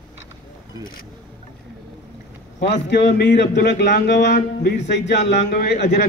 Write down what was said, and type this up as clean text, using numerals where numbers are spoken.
خواست کیوہ میر عبدالحق لانگو آن میر سعید جان لانگو ءِ اجرک۔